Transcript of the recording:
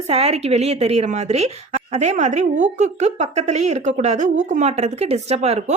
சாரிக்கு வெளியே தெரிகிற மாதிரி. அதே மாதிரி ஊக்குக்கு பக்கத்துலேயும் இருக்கக்கூடாது, ஊக்கு மாட்டுறதுக்கு டிஸ்டர்பாக இருக்கும்.